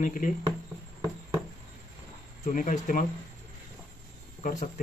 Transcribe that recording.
के लिए चूने का इस्तेमाल कर सकते।